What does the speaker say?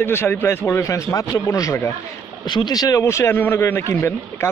একটা শাড়ি প্রাইস পড়বে ফ্রেন্ডস মাত্র 1500 টাকা। সুতির শাড়ি অবশ্যই আমি মনে করি না কিনবেন।